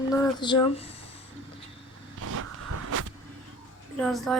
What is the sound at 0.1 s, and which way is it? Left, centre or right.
Speech, centre.